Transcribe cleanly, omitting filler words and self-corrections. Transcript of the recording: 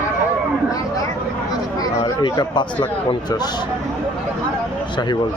আর এইটা 5,50,000 শাহিওয়াল।